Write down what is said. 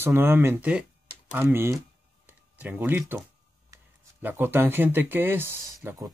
Nuevamente a mi triangulito. La cotangente, ¿qué es? La